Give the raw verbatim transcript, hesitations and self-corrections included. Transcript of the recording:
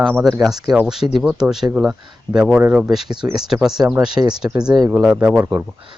আমাদের গাছকে অবশ্যই দিব। তো সেগুলা ব্যবহারেরও বেশ কিছু স্টেপ আছে, আমরা সেই স্টেপে যেয়ে এগুলা ব্যবহার করব।